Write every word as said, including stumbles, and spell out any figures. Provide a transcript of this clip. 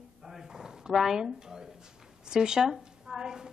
Aye. Ryan. Aye. Susha. Aye.